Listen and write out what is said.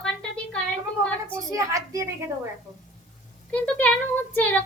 ওখানটা দিয়ে কারেন্ট তোমাকে ওখানে বসিয়ে হাত দিয়ে রেখে দেবো এখন। কিন্তু কেন হচ্ছে এরকম?